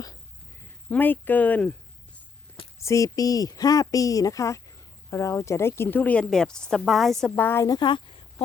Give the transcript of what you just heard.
ไม่เกิน 4 ปี 5 ปีนะคะ เราจะได้กินทุเรียนแบบสบายๆนะคะ